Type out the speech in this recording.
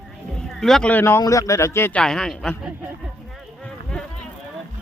เลือกเลยน้องเลือกเลยเดี๋ยวเจ๊จ่ายให้มา